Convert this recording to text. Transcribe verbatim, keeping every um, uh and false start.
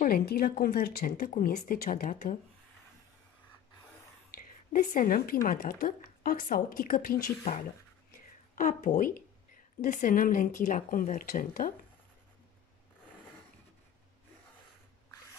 O lentilă convergentă, cum este cea dată. Desenăm prima dată axa optică principală. Apoi desenăm lentila convergentă.